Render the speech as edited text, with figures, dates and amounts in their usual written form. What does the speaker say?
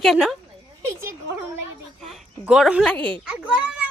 কেন? এই যে গরম লাগে দেখা। গরম লাগে। আর গরম।